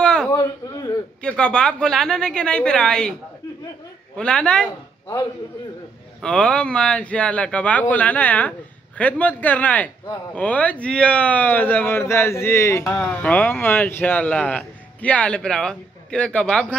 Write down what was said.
کہ کباب کھلانا نے کہ نہیں بھرا ای؟ کھلانا ہے؟ او ماشاءاللہ، کباب کھلانا ہے، ہاں؟ خدمت کرنا ہے۔ او جیو، زبردست جی۔ او ماشاءاللہ۔ کی حال ہے بھراوا؟ کتے کباب کھانا؟